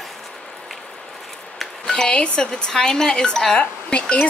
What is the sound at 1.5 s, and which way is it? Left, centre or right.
Speech, centre.